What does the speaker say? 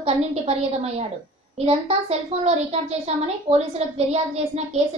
కన్నింటి పర్యతమయ్యాడు. ఇదంతా సెల్ ఫోన్లో రికార్డ్ చేశామని పోలీసులకు ఫిర్యాదు చేసిన కేసు.